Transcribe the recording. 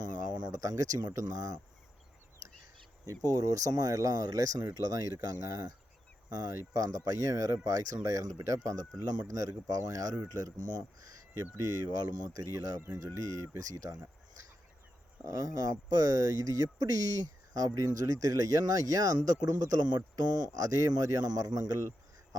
அவனோட தங்கச்சி மட்டும்தான். இப்போ ஒரு வருஷமாக எல்லாம் ரிலேஷன் வீட்டில் தான் இருக்காங்க. இப்போ அந்த பையன் வேறு இப்போ ஆக்சிடெண்ட்டாக இறந்து போயிட்டா, இப்போ அந்த பிள்ளை மட்டும்தான் இருக்குது. பாவம் யார் வீட்டில் இருக்குமோ, எப்படி வாழுமோ தெரியல அப்படின்னு சொல்லி பேசிக்கிட்டாங்க. அப்போ இது எப்படி அப்படின்னு சொல்லி தெரியல. ஏன்னா ஏன் அந்த குடும்பத்தில் மட்டும் அதே மாதிரியான மரணங்கள்?